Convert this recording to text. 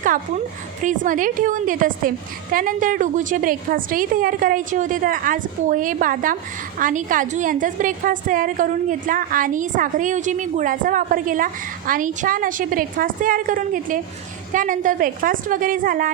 कापून फ्रीजमध्ये ठेवून देत असते. त्यानंतर डुगूचे ब्रेकफास्टही तयार करायचे होते, तर आज पोहे, बदाम आणि काजू यांचाच ब्रेकफास्ट तयार करून घेतला आणि साखरेऐवजी मी गुळाचा वापर केला आणि छान असे ब्रेकफास्ट तयार करून घेतले. त्यानंतर ब्रेकफास्ट वगैरे झाला.